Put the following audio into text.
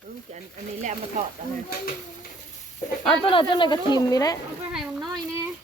อันนี้แหละเอามาทอดเอาฮะ เอาตัวนั้นตัวนั้นก็ทิมนี่แหละ เอาไปให้บังน้อยแน่